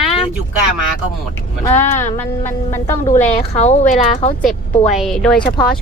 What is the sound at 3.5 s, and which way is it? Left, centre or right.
Speech, left.